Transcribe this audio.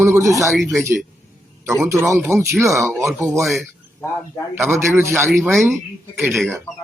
মনে করছে চাকরি পেয়েছে, তখন তো রং ফং ছিল অল্প বয়স, তারপর দেখলো চাকরি পায়নি, কেটে গেল।